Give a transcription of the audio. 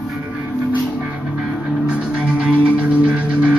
(no speech)